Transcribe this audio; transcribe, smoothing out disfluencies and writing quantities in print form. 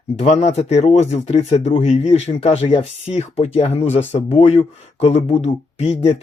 12 розділ, 32 вірш, він каже: "Я всіх потягну за собою, коли буду піднятий".